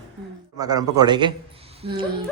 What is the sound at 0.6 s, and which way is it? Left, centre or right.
A man's voice, centre.